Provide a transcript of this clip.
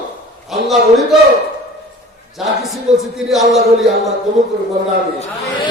আল্লাহর ওলি তো, যা কিছু বলছি তিনি আল্লাহর ওলি, আল্লাহ কবুল করে বলেন আমিন।